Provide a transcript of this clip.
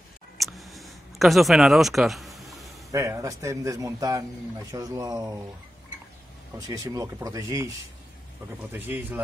Què esteu fent ara, Òscar? Bé, ara estem desmuntant, això és com si diguéssim, lo que protegeix.